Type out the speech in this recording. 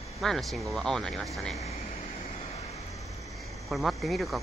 前の信号は青になりましたね。これ待ってみるか。